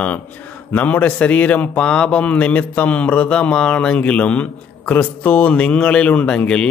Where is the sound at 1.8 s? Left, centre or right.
Centre.